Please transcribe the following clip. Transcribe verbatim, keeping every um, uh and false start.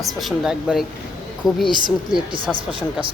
সাসপেনশনটা একবারে খুবই স্মুথলি একটি সাসপেনশন কাজ।